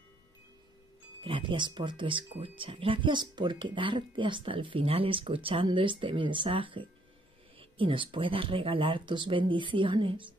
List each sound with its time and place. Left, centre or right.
1.2 s speech: right